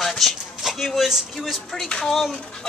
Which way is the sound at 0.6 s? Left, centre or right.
Centre.